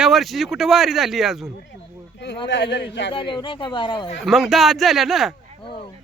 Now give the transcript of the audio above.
या वर्षीची कुठं वारी झाली अजून? मग 10 झाल्या ना. हो.